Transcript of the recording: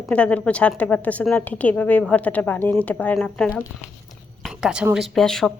আপনি তাদের উপর ছাড়তে পারতেছেন না, ঠিক এইভাবে এই ভর্তাটা বানিয়ে নিতে পারেন আপনারা। কাঁচামরিচ, পেঁয়াজ সব।